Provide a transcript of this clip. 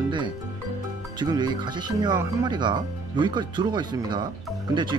근데 지금 여기 가시신여왕 한 마리가 여기까지 들어가 있습니다. 근데 지금